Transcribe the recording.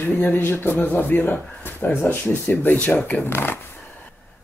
Viděli, že to nezabírá, tak začali s tím bejčákem. No.